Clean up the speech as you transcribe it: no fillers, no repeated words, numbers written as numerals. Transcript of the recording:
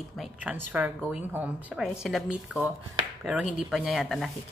My transfer going home. Siyempre, sinubmit ko. Pero hindi pa niya yata nakikita.